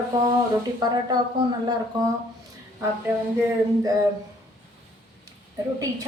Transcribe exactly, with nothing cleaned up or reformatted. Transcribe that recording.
இருக்கும், ரொட்டி பரோட்டாவுக்கும் நல்லாயிருக்கும். அப்புறம் வந்து இந்த ரொட்டி.